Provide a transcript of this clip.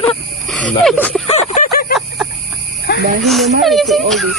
No. Man, he married to all these.